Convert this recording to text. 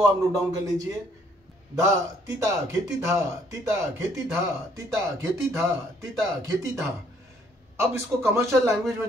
आप note down कर लीजिए, धा तीता घेती धा तीता घेती धा तीता घेती धा तीता घेती धा। अब इसको कमर्शियल लैंग्वेज में।